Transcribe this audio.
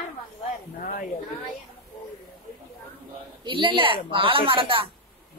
இல்ல இல்ல, வாழை மரம் தான்.